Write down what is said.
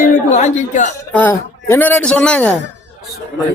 வாங்கிக்கோ. என்ன ரேட்டு சொன்னாங்க?